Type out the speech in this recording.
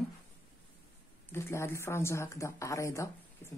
درت لها هاد الفرنجه هكذا عريضة كيف.